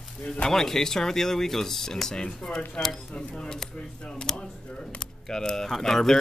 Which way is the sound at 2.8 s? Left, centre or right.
Left.